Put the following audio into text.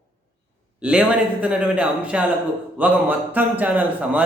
లేవనెత్తుతున్నటువంటి అంశాలకు ఒక మొత్తం ఛానల్.